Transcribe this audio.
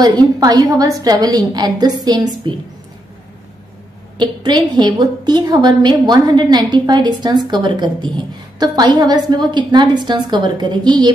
In 5 hours travelling at the same speed. एक train है वो 3 आवर में 195 डिस्टेंस कवर करती है, तो 5 आवर्स में वो कितना डिस्टेंस कवर करेगी ये।